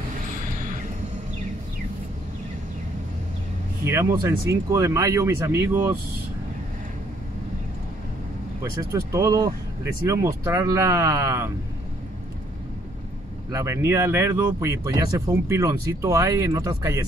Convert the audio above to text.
Giramos en 5 de mayo, mis amigos. Pues esto es todo. Les iba a mostrar la avenida Lerdo, pues ya se fue un piloncito ahí en otras calles.